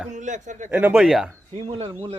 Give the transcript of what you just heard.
এনে বইয়া। শিমুলের মূলে।